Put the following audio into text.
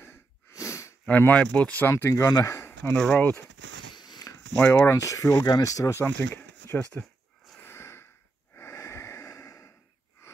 I might put something on the road, my orange fuel canister or something, just to.